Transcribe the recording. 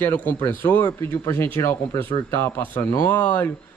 Era o compressor, pediu pra gente tirar o compressor que tava passando óleo.